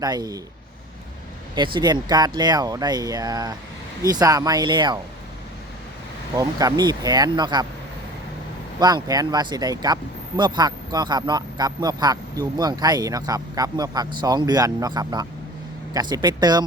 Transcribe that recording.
ได้ Resident Card แล้วได้ วีซ่าใหม่แล้ว ผมก็มีแผนเนาะครับ วางแผนว่าสิได้กลับเมือพักก็ครับเนาะกลับเมือพักอยู่เมืองไทยเนาะครับกลับเมือพัก2 เดือนเนาะครับเนาะ ก็สิไปเติม